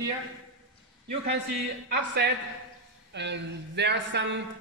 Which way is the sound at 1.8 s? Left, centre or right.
Right.